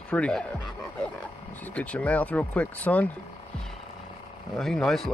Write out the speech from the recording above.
Pretty. Just get your mouth real quick, son. He nice.